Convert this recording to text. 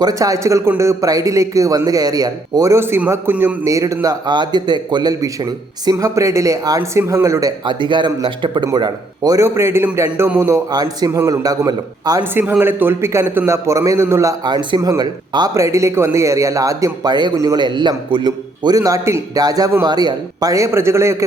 കുറച്ചാഴ്ചകൾ കൊണ്ട് പ്രൈഡിലേക്ക് വന്നു കയറിയാൽ ഓരോ സിംഹക്കുഞ്ഞും നേരിടുന്ന ആദ്യത്തെ കൊല്ലൽ ഭീഷണി സിംഹപ്രൈഡിലെ ആൺസിംഹങ്ങളുടെ അധികാരം നഷ്ടപ്പെടുമ്പോഴാണ്. ഓരോ പ്രൈഡിലും രണ്ടോ മൂന്നോ ആൺസിംഹങ്ങൾ ഉണ്ടാകുമല്ലോ. ആൺസിംഹങ്ങളെ തോൽപ്പിക്കാനെത്തുന്ന പുറമേ നിന്നുള്ള ആൺസിംഹങ്ങൾ ആ പ്രൈഡിലേക്ക് വന്നു കയറിയാൽ ആദ്യം പഴയ കുഞ്ഞുങ്ങളെല്ലാം കൊല്ലും. ഒരു നാട്ടിൽ രാജാവ് മാറിയാൽ പഴയ പ്രജകളെയൊക്കെ